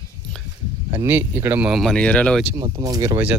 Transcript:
అన్నీ ఇక్కడ మన ఏరియాలో వచ్చి మొత్తం ఒక 20 జతలు.